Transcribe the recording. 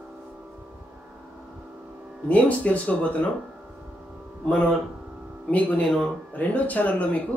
Names తెలుసుకోబోతున్నాం. మీకు నేను రెండో ఛానల్లో మీకు.